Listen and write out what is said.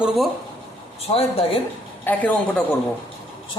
করব, ছয়ের দাগের একের অঙ্কটা করব।